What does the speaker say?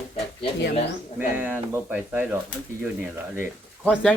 87 นี่แหละ แม่นบ่ไปไสดอก มันสิอยู่นี่ล่ะเลข ขอเสียง